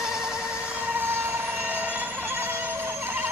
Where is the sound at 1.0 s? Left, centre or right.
Right.